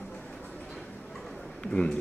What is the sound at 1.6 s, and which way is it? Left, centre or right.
Speech, centre.